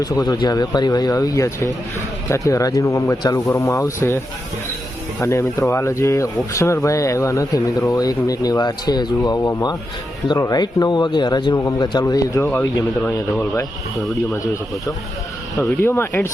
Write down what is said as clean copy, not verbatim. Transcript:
જોઈ શકો છો, જ્યાં વેપારી ભાઈઓ આવી ગયા છે ત્યાંથી હરાજીનું કામકાજ ચાલુ કરવામાં આવશે. અને મિત્રો, હાલ હજી ઓપ્શનર ભાઈ આવ્યા નથી. મિત્રો, 1 મિનિટની વાર છે હજુ આવવામાં. મિત્રો, રાઈટ 9 વાગે હરાજીનું કામકાજ ચાલુ થઈ. જો આવી ગયા મિત્રો અહીંયા ધવલભાઈ, તમે વિડીયોમાં જોઈ શકો છો. તો વિડીયોમાં એન્ડ.